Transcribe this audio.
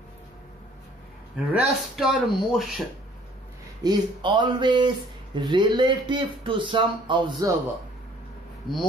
Rest or motion is always relative to some observer.